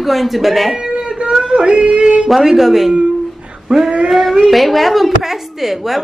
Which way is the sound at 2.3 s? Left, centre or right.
Centre.